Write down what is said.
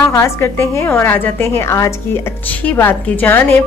आगाज़ करते हैं और आ जाते हैं आज की अच्छी बात की जानिब।